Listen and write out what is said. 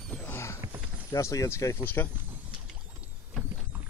Και άστο για τη σκαϊφούσκα.